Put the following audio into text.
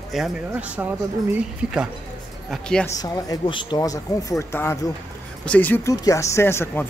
É a melhor sala para dormir e ficar. Aqui a sala é gostosa, confortável. Vocês viram tudo que acessa com a